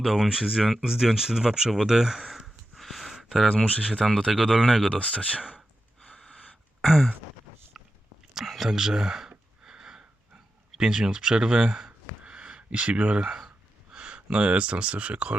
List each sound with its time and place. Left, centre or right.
0.0 s speech: centre
2.7 s a sound: centre
3.5 s speech: left
3.9 s speech: centre
4.5 s speech: centre
4.9 s speech: left
5.4 s speech: centre
6.8 s speech: centre
7.8 s a sound: centre
8.4 s speech: centre
9.6 s a sound: centre
10.8 s speech: centre; by 13.3 s right
13.9 s speech: centre